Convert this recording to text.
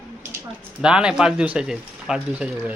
10 नाही, 5 दिवसाचे आहेत. 5 दिवसाचे गोळे.